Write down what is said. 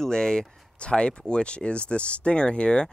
Relay type, which is the Stinger here.